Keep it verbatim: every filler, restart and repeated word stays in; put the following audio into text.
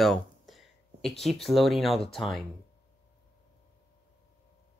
So it keeps loading all the time.